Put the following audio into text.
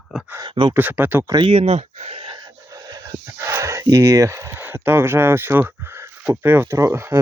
Велосипед Україна. І також ось купив.